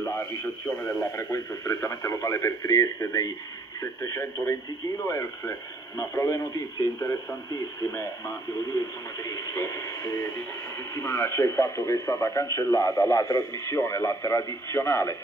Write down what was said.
La ricezione della frequenza strettamente locale per Trieste dei 720 kHz, ma fra le notizie interessantissime, ma devo dire insomma tristi, di questa settimana c'è il fatto che è stata cancellata la trasmissione, la tradizionale.